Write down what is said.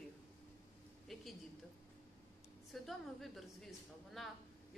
Які діти? Свідомий вибір, звісно, вона.